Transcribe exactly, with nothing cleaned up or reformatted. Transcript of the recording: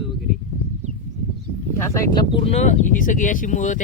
वगैरे. ह्या साईडला पूर्ण ही सगळी अशी मुळं.